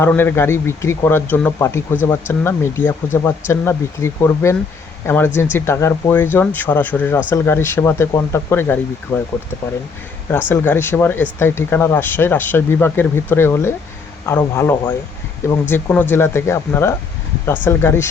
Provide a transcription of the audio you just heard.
ধরনের গাড়ি বিক্রি করার জন্য পার্টি খুঁজে পাচ্ছেন না, মিডিয়া খুঁজে পাচ্ছেন না, বিক্রি করবেন, এমার্জেন্সি টাকার প্রয়োজন, সরাসরি রাসেল গাড়ি সেবাতে কন্ট্যাক্ট করে গাড়ি বিক্রয় করতে পারেন। রাসেল গাড়ি সেবার স্থায়ী ঠিকানা রাজশাহী, রাজশাহী বিভাগের ভিতরে হলে আরও ভালো হয় এবং যে কোনো জেলা থেকে আপনারা রাসেল গাড়ি।